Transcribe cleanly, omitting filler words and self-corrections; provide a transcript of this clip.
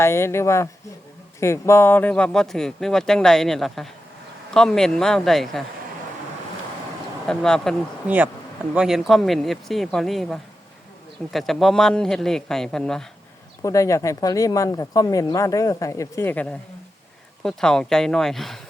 หรือว่า ถืกบ่หรือว่าบ่ถืกหรือว่าจังใดนี่ล่ะค่ะ คอมเมนต์มาได้ค่ะ เพิ่นว่าเพิ่นเงียบเพิ่นบ่เห็นคอมเมนต์ FC พอลี่ว่า มันก็จะบ่มันเฮ็ดเลขให้เพิ่นว่า ผู้ใดอยากให้พอลี่มันก็คอมเมนต์มาเด้อค่ะ FC ก็ได้ ผู้เฒ่าใจน้อย